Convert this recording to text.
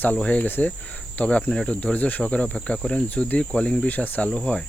চালু হয়ে গেছে। তবে আপনারা একটু ধৈর্য সহকারে অপেক্ষা করেন, যদি কলিং ভিসা চালু হয়।